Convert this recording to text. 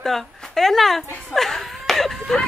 Ito. Ayan na.